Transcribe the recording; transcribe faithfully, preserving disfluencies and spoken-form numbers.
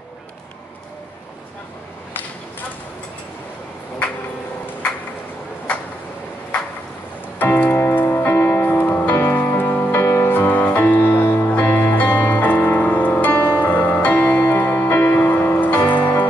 (no speech)